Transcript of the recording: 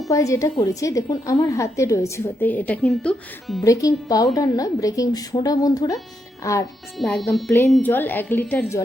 উপায় যেটা করেছি, দেখুন আমার হাতে রয়েছে হতে, এটা কিন্তু বেকিং পাউডার নয়, বেকিং সোডা বন্ধুরা। আর একদম প্লেন জল, 1 লিটার জল।